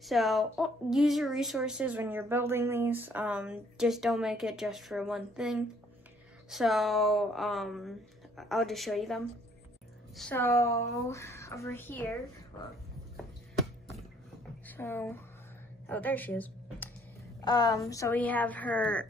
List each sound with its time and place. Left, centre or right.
0.0 s a woman's voice: centre
14.7 s speech: centre